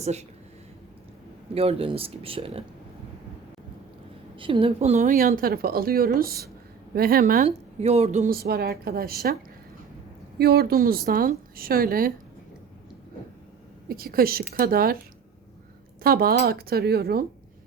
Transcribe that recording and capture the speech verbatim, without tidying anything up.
Hazır. Gördüğünüz gibi şöyle. Şimdi bunu yan tarafa alıyoruz ve hemen yoğurdumuz var arkadaşlar. Yoğurdumuzdan şöyle iki kaşık kadar tabağa aktarıyorum.